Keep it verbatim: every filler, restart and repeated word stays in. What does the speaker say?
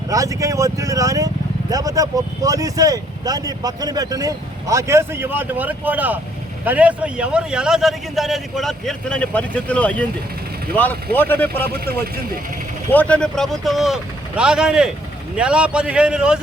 రాజకీయ ఒత్తిళ్లు రాని, లేకపోతే పో- పోలీసే దాన్ని పక్కన పెట్టని, ఆ కేసు ఇవాటి వరకు కూడా కనీసం ఎవరు ఎలా జరిగింది అనేది కూడా తీర్చలేని పరిస్థితులు అయ్యింది. ఇవాళ కూటమి ప్రభుత్వం వచ్చింది. కూటమి ప్రభుత్వం రాగానే నెల పదిహేను రోజులు.